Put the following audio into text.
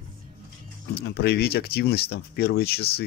Проявить активность там в первые часы.